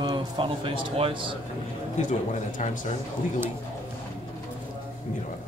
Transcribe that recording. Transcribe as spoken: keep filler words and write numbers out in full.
Uh, final phase twice. Please do it one at a time, sir. Legally. You know.